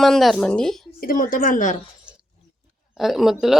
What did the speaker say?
మందారం అండి. ఇది ముద్ద మందారం. అదే ముద్దలో.